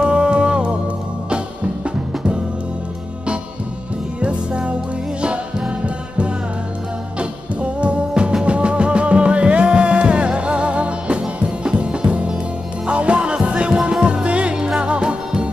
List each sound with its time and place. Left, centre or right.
0.0 s music: right
4.2 s music: right
7.2 s music: right